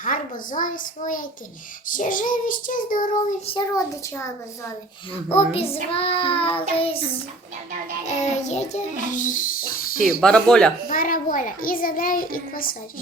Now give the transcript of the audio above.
Гарбузові свояки. Ще живі, ще здорові, всі родичі гарбузові. Обізвались Ті, бараболя. Бараболя і за нею і квасоль.